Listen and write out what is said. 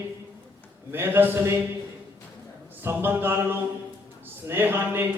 మేధస్సుని, సంబంధాలను, స్నేహాన్ని.